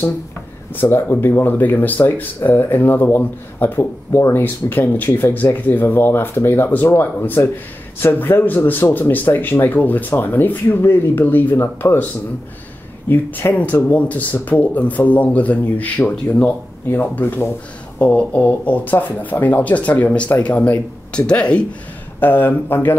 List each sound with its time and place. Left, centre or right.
0.7 s speech: left
13.1 s speech: left
22.2 s speech: left